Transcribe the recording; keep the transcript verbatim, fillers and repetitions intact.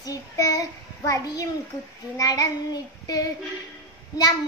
ചിട്ട് വടിയും കുത്തി നടന്നിട്ട്.